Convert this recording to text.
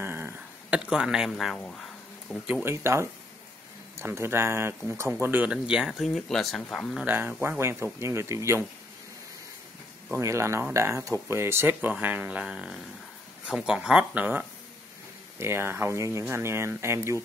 Ít có anh em nào cũng chú ý tới, thành thử ra cũng không có đưa đánh giá. Thứ nhất là sản phẩm nó đã quá quen thuộc với người tiêu dùng, có nghĩa là nó đã thuộc về xếp vào hàng là không còn hot nữa. Thì hầu như những anh em.